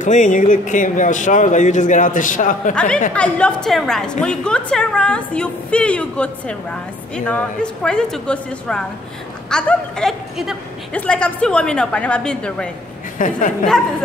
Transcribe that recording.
Clean. You look came out shower like you just got out the shower. I mean, I love 10 rounds. When you go 10 rounds, you feel you go 10 rounds. You know, it's crazy to go 6 rounds. I don't like it. It's like I'm still warming up. I never been in the ring. That is.